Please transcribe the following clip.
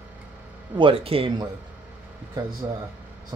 what it came with, because